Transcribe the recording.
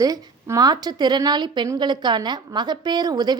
மாற்றுத்திறனாளி பெண்களுக்கான மகப்பேறு உதவி.